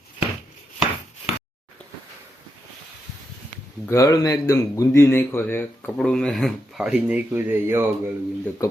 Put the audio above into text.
ગળ મેં એકદમ ગુંદી નાખ્યો છે, કપડું મેં ફાડી નાખ્યું છે, એવો ગળ ગુંદો.